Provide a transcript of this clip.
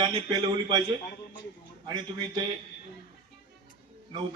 पेलवली पाहिजे आणि तुम्ही ते.